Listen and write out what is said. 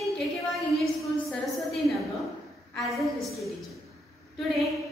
In KK Wagh English School, Saraswati Nagar as a history teacher. Today,